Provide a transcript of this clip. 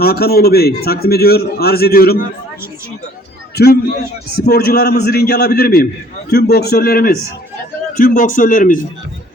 Hakanoğlu Bey takdim ediyor, arz ediyorum. Tüm sporcularımızı ringe alabilir miyim? Tüm boksörlerimiz. Tüm boksörlerimiz.